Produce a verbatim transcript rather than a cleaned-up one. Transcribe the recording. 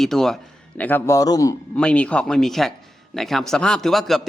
ตัวนะครับ volume ไม่มีคอกไม่มีแคกนะครับสภาพถือว่าเกือบ